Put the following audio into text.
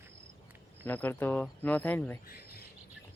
નકર તો ન થાય ને ભાઈ.